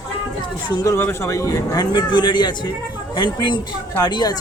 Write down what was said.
কি সুন্দরভাবে সবাই হ্যান্ডমেড জুয়েলারি আছে, হ্যান্ড প্রিন্ট শাড়ি আছে।